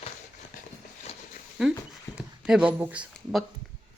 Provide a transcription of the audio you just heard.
हं? हे बघ बुक्स बघ.